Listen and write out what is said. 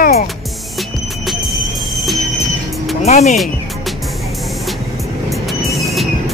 Pang mami.